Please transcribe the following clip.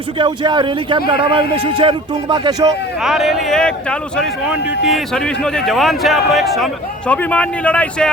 શું કહેવું છે? આ રેલી કેમ કાઢવામાં આવીને શું છે એનું ટૂંકમાં કહેશો? આ રેલી એક ચાલુ service, on duty સર્વિસનો જે જવાન છે આપણો, એક સ્વાભિમાનની લડાઈ છે.